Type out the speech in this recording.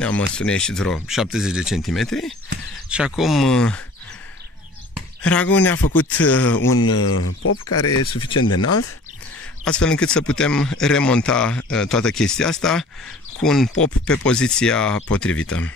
Am ieșit vreo 70 de centimetri și acum Raghu ne-a făcut un pop care e suficient de înalt, astfel încât să putem remonta toată chestia asta cu un pop pe poziția potrivită.